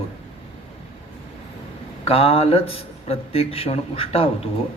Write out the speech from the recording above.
कालच प्रत्येक क्षण उष्टावतो.